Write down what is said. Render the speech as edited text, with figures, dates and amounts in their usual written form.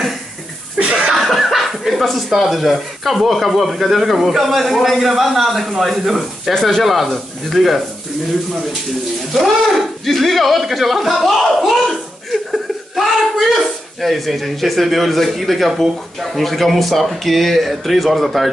Ele tá assustado já. Acabou, acabou, a brincadeira já acabou. Nunca mais ele vai gravar nada com nós, entendeu? Essa é a gelada. Desliga essa. Primeira e última vez que ele vem, né? Ah! Desliga a outra que é gelada. Tá bom, foda-se! Para com isso! É isso, gente. A gente recebeu eles aqui, daqui a pouco a gente tem que almoçar porque é 3 horas da tarde.